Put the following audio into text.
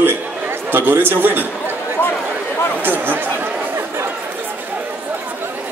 Τα κορίτσια πού είναι;